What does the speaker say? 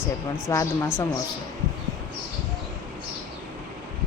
છે, પણ સ્વાદમાં સમોસો.